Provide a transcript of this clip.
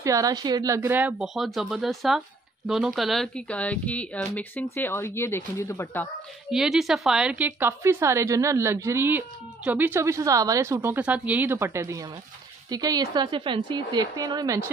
प्यारा शेड लग रहा है, बहुत ज़बरदस्त सा दोनों कलर की मिक्सिंग से। और ये देखें जी दुपट्टा, ये जी सफ़ायर के काफ़ी सारे जो है ना लग्जरी 24-24 हज़ार वाले सूटों के साथ यही दुपट्टे दिए हुए हैं, ठीक है। ये इस तरह से फैंसी देखते हैं, इन्होंने मेंशन।